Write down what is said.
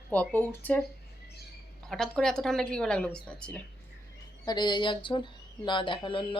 কফও উঠছে। হঠাৎ করে এত ঠান্ডা কী করে লাগলো বুঝতে পারছি না। আর এই একজন না দেখানোর।